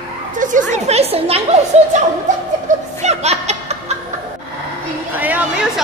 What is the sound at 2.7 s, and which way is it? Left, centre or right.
Children playing, right.